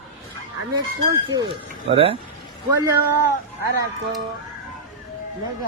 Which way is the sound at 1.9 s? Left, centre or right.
Centre.